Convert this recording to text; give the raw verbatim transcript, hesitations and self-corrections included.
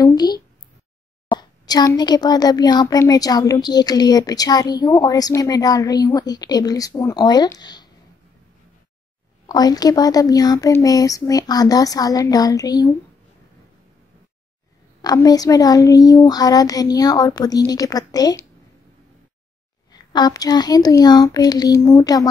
लूँगी। छानने के बाद अब यहाँ पे मैं चावलों की एक लेयर बिछा रही हूँ और इसमें मैं डाल रही हूँ एक table spoon oil. Oil के बाद अब यहाँ पे मैं इसमें आधा सालन डाल रही हूँ। अब मैं इसमें डाल रही हूँ हरा धनिया और पुदीने के पत्ते। आप चाहें तो यहाँ पे लीमू, टमाटर।